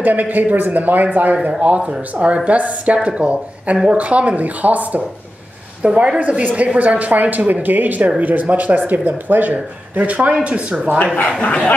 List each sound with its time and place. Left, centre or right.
0.0 s speech: right
1.3 s a woman's voice: right
5.8 s a woman's voice: right
11.4 s speech: left